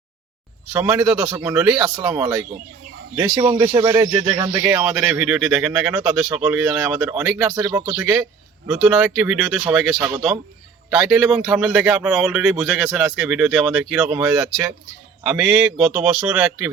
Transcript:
সম্মানিত দর্শক মণ্ডলী, আসসালামু আলাইকুম। দেশ এবং দেশের বাইরে যে যেখান থেকে আমাদের এই ভিডিওটি দেখেন না কেন, তাদের সকলকে জানাই আমাদের অনেক নার্সারির পক্ষ থেকে নতুন আরেকটি ভিডিওতে সবাইকে স্বাগতম। টাইটেল এবং থাম্বনেল দেখে আপনারা অলরেডি বুঝে গেছেন আজকে ভিডিওটি আমাদের কী রকম হয়ে যাচ্ছে। আমি গত বছর একটি